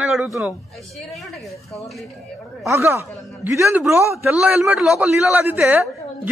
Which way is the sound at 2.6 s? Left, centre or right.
Right.